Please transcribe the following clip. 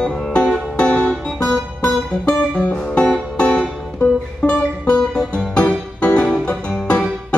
(no speech)